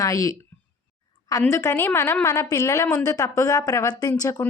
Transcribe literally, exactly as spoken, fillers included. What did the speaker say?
అందుకని మనం మన పిల్లల ముందు తప్పుగా ప్రవర్తించకుండా.